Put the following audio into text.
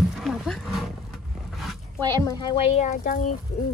Mệt quá. Quay anh 12 quay cho.